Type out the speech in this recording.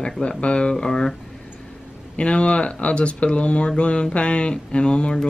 Back of that bow, or you know what, I'll just put a little more glue and paint and a little more glue.